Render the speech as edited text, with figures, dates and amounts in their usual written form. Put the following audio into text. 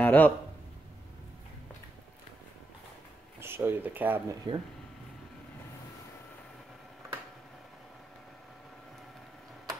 That up. I'll show you the cabinet here.